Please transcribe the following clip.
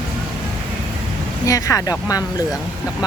เนี่ยค่ะ ดอกมัมเหลืองดอก